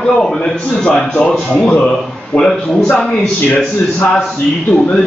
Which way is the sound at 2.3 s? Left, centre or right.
Centre.